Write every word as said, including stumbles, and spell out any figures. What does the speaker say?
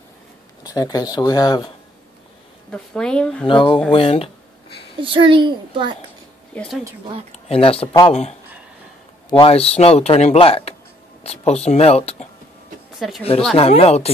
Okay, so we have the flame. No wind. It's turning black. Yeah, it's starting to turn black. And that's the problem. Why is snow turning black? It's supposed to melt, Instead of turning black. but it's not melting.